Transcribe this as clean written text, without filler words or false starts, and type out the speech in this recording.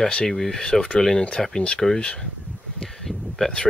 Chassis with self-drilling and tapping screws, about 3